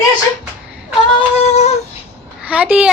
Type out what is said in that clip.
হাদিয়া।